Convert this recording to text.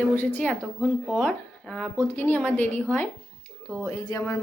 বসেছি এতক্ষণ পর, প্রতিদিনই আমার দেরি হয়। তো এই যে আমার।